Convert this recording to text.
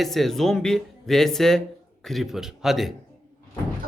Vs zombi vs Creeper. Hadi.